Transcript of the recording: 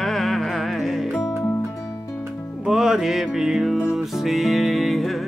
But if you see her,